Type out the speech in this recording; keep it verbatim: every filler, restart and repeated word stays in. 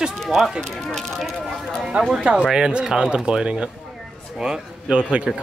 Just walk again. That worked out Brandon's really well. contemplating it. What? You look like you're